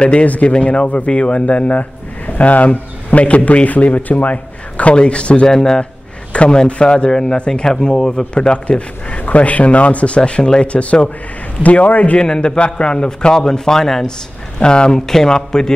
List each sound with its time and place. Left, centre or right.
0.0 s a man's voice: left
5.5 s speech: centre
6.3 s a man's voice: left
8.4 s speech: left
12.2 s a man's voice: left